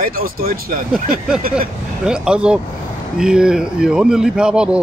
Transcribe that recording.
Aus Deutschland. Ja, also, ihr Hundeliebhaber, da.